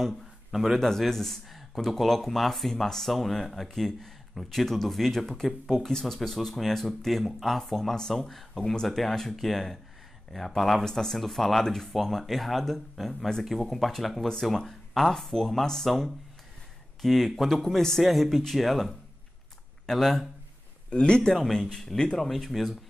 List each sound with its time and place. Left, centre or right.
0.0 s a sound: centre
0.7 s speech: centre
20.9 s a man's voice: left
22.3 s speech: centre